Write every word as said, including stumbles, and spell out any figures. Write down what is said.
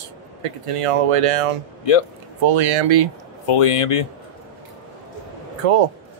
Picatinny all the way down. Yep. Fully ambi. Fully ambi. Cool.